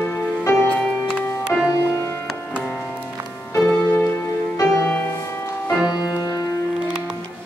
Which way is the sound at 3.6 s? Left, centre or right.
Centre.